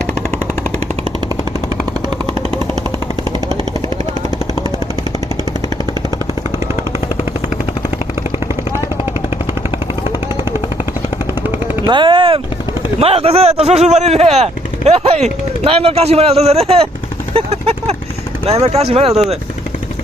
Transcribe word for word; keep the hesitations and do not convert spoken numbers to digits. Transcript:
নাইম মারতেছে তো শ্বশুর বাড়ি রে। এই নাইমের কাশি মারতেছে রে, নাইমের কাশি মারতেছে।